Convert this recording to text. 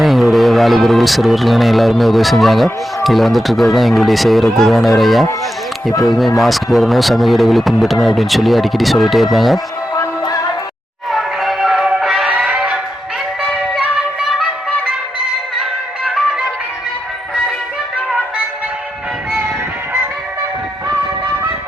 எங்களுடைய வாலிபர்கள், சிறுவர்கள் என எல்லாருமே உதவி செஞ்சாங்க. இதில் வந்துட்டு இருக்கிறது தான் எங்களுடைய சேகர குருவானவர் ஐயா. எப்போதுமே மாஸ்க் போடணும், சமூக இடைவெளி பின்பற்றணும் அப்படின்னு சொல்லி அடிக்கடி சொல்லிகிட்டே இருப்பாங்க.